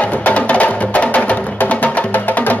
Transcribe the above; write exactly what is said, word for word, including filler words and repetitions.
(no speech)